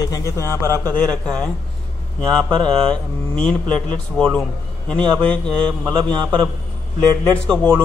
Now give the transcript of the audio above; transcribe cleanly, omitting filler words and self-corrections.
देखेंगे तो यहाँ पर आपका दे रखा है यहाँ पर mean platelets volume, यानी अब एक मतलब यहाँ पर प्लेटलेट्स का वॉल्यूम।